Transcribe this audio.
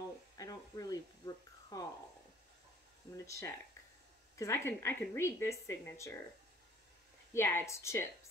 I don't really recall. I'm gonna check because I can read this signature. Yeah, it's Chips.